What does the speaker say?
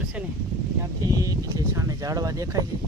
છે ને ત્યાંથી કેટલી સામે ઝાડવા દેખાય છે.